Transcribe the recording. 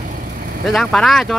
เป็นหยังปลาได้จอ